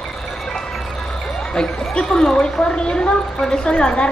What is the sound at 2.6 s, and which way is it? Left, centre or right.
A woman's voice, left.